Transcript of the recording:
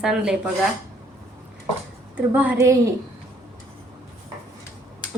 आणलंय बघा, तर भारी आहे ही.